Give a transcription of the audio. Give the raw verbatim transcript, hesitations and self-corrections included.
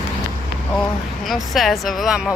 О, ну все, завела.